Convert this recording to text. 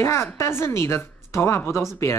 你看，但是你的头发不都是别人？